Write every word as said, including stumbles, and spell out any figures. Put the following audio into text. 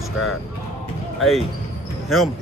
Subscribe. Hey, him.